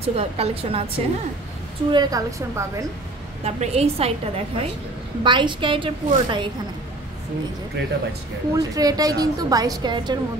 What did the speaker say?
Collection আছে, হ্যাঁ, চুড়ের collection পাবেন। তারপরে এই সাইডটা দেখাই, 22 ক্যারেটের পুরোটাই এখানে, ফুল ট্রেটাই কিন্তু 22 ক্যারেটের মধ্যে।